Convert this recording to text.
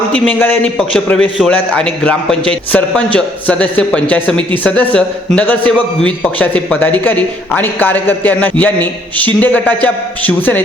मारुती मेंगाळे यांनी पक्षप्रवेश सोहळ्यात अनेक ग्रामपंचायत सरपंच, सदस्य, पंचायत समिती सदस्य, नगरसेवक, विविध पक्षाचे पदाधिकारी आणि कार्यकर्त्यांना यांनी शिंदे गटाच्या शिवसेनेत.